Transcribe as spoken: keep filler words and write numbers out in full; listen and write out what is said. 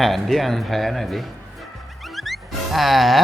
หารที่อังแพ้หน่อยดิ อ่า